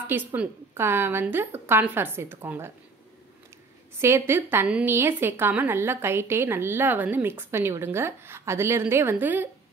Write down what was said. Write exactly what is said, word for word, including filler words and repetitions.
Teaspoon கா வந்து cornflour சேர்த்துக்கோங்க. சேர்த்து தண்ணியே சேர்க்காம நல்லா கைட்டே நல்லா வந்து மிக்ஸ் பண்ணி விடுங்க. அதிலிருந்தே வந்து.